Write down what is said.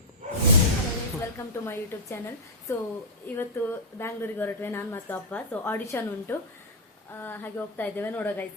Welcome to my YouTube channel. So ಇವತ್ತು ಬ್ಯಾಂಗ್ಳೂರಿಗೆ ಹೊರಟ್ವೆ ನಾನು ಮತ್ತು ಅಪ್ಪ. ಸೊ ಆಡಿಷನ್ ಉಂಟು, ಹಾಗೆ ಹೋಗ್ತಾ ಇದ್ದೇವೆ, ನೋಡೋ ಗೈಸ್.